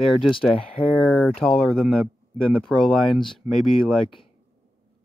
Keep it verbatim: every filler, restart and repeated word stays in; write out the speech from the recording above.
They're just a hair taller than the than the Pro lines, maybe like